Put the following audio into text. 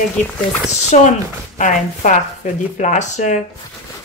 Gibt es schon ein Fach für die Flasche.